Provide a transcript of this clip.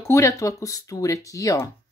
Procura a tua costura aqui, ó.